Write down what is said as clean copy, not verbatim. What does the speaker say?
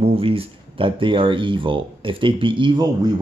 Movies that they are evil. If they'd be evil, we